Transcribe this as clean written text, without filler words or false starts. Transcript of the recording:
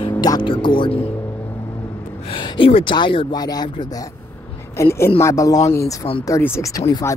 Dr. Gordon. He retired right after that. And in my belongings from 3625